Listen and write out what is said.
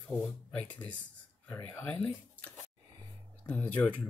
Rated this very highly. Another Georgian.